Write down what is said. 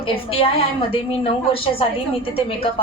FTIIमध्ये मी 9 वर्ष झाली मी तिथे मेकअप.